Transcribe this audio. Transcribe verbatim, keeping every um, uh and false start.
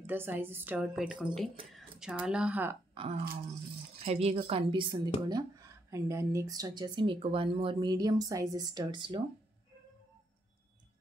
పెద్ద size stud పెట్టుకుంటే చాలా హెవీగా కనిపిస్తుంది కూడా. అండ్ నెక్స్ట్ వచ్చేసి మీకు one more medium size స్టడ్స్లో.